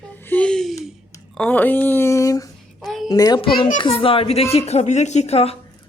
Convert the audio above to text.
Ay. Ne yapalım kızlar? Bir dakika, bir dakika.